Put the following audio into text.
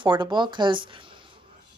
Affordable because